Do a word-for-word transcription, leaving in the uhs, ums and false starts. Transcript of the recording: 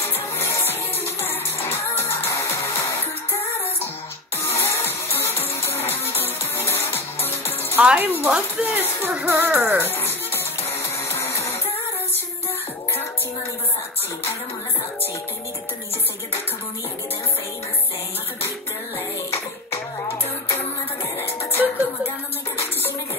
I love this for her.